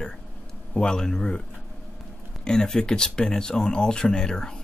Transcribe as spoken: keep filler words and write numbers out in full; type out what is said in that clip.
While en route, and if it could spin its own alternator.